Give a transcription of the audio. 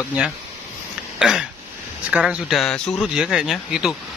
Sekarang sudah surut ya kayaknya. Itu.